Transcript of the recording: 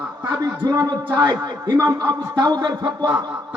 তাবিজ ঝুলানো যায়, ইমাম আবু দাউদের ফতোয়া।